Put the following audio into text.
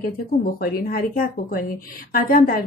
تکون بخورین، حرکت بکنین، قدم در.